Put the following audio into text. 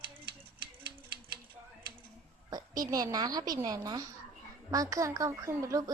เปิดปิดเน็ตนะ ถ้าปิดเน็ตนะ บางเครื่องก็ขึ้นเป็นรูป